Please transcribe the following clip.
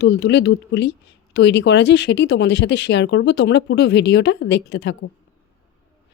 তুলতুলে দুধ পুলি তৈরি করা যায় সেটি তোমাদের সাথে শেয়ার করব। তোমরা পুরো ভিডিওটা দেখতে থাকো।